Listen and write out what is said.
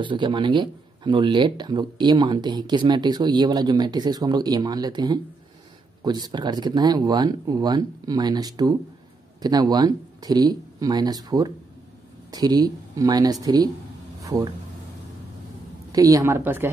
दोस्तों क्या मानेंगे हम लोग, लेट हम लोग ए मानते हैं किस मैट्रिक्स को, ये वाला जो मैट्रिक्स है इसको हम लोग ए मान लेते हैं। कुछ इस प्रकार से कितना है 1 1 -2, कितना 1 3 -4 3 -3 4। तो ये हमारे पास क्या है।